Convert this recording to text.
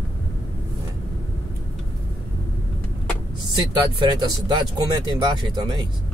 Se tá diferente da cidade, comenta aí embaixo aí também.